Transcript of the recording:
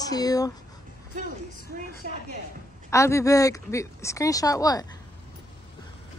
You. Screenshot that. I'll be back. Screenshot what?